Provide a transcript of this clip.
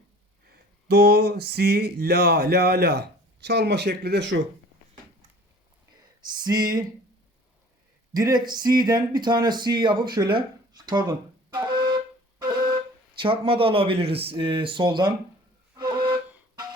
Do, si, la, la, la. Çalma şekli de şu. Si, direkt si'den bir tane si yapıp şöyle, pardon, çarpma da alabiliriz soldan.